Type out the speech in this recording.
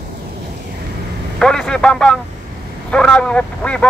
Polisi Bambang Purnawibowo.